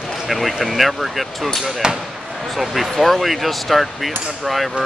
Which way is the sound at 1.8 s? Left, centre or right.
Right.